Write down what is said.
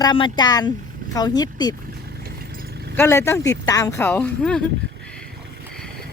รมาจารย์เขาฮิตติด ก็เลยต้องติดตามเขา